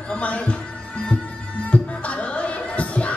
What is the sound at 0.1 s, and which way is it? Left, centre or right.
Speech, left.